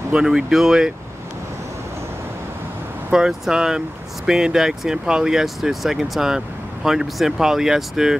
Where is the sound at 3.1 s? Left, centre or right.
Centre.